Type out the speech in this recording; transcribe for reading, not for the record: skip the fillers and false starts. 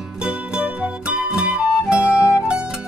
(no speech)